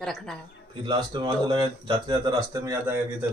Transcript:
रखना है। फिर लास्ट में वहाँ से लगा जाते जाते रास्ते में याद आएगा कि।